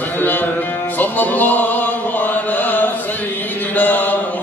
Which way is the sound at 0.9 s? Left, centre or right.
Left.